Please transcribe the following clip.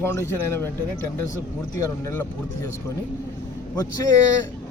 foundation అయిన వెంటనే tenders పూర్తిగా 2 నెలల పూర్తి చేసుకొని వచ్చే